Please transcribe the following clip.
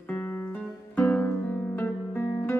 (no speech)